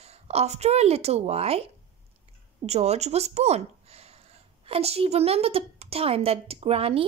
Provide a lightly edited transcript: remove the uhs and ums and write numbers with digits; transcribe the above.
After a little while, George was born. And she remembered the time that Granny